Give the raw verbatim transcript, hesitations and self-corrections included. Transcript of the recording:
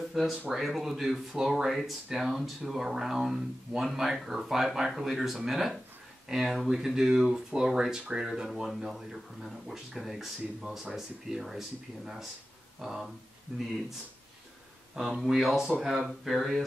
With this, we're able to do flow rates down to around one micro or five microliters a minute, and we can do flow rates greater than one milliliter per minute, which is gonna exceed most I C P or I C P M S um, needs. Um, we also have various